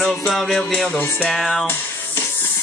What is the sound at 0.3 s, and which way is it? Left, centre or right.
Music, centre.